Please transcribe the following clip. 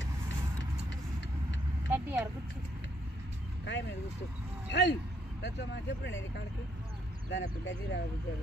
తడ్డి గుచ్చు. కాయ మీద గుచ్చు. హై! మా చెప్పులు నేను కాడికి దాని గది రావాలి.